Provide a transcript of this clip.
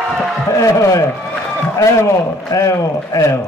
Evo je, evo, evo, evo.